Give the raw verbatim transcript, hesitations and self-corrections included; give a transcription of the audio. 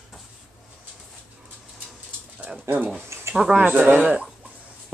Emily. We're going to have to edit.